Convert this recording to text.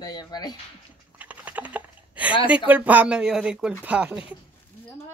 Disculpame, viejo, disculpame.